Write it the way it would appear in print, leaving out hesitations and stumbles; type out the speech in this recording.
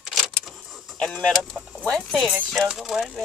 In the middle. Wait a minute, sugar. Wait a minute.